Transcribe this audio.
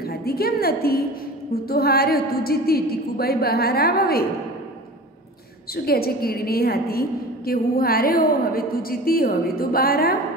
દેખાતી કેમ નથી? હું તો હાર્યો, તું જીતી, ટીકુભાઈ બહાર આવ હવે. શું કહે છે કીડીને હાથી કે હું હાર્યો, હવે તું જીતી, હવે તો બહાર આવ.